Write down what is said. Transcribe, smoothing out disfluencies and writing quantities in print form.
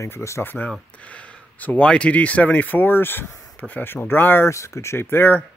For the stuff now. So YTD 74s, professional dryers, good shape there.